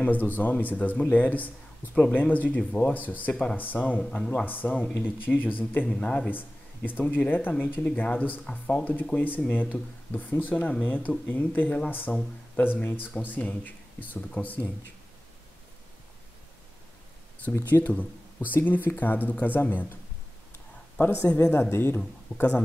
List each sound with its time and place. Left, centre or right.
0.0 s a man's voice: left
8.5 s speech: centre
9.0 s a man's voice: left
17.6 s a man's voice: left
21.0 s a woman's voice: left